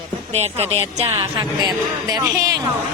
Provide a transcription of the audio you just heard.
แดดก็แดดจ้าคักแดดแดดแห้ง